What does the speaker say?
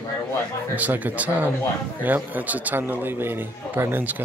Looks like a ton. Yep, that's a ton to leave 80. Brendan's got.